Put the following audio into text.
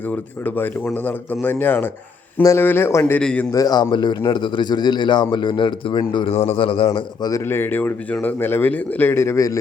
വൃത്തിയെടുപ്പായിട്ട് കൊണ്ട് നടക്കുന്നത് തന്നെയാണ്. നിലവിൽ വണ്ടി ഇരിക്കുന്നത് ആമ്പല്ലൂരിനടുത്ത്, തൃശ്ശൂർ ജില്ലയിലെ ആമ്പല്ലൂരിനടുത്ത് വെണ്ടൂർ എന്ന് പറഞ്ഞ സ്ഥലത്താണ്. അപ്പോൾ അതൊരു ലേഡി ഓടിപ്പിച്ചുകൊണ്ട് നിലവിൽ ലേഡിയുടെ പേരിൽ.